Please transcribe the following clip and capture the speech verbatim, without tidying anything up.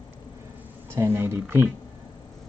ten eighty p.